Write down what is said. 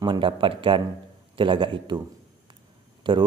Mendapatkan telaga itu. Terus.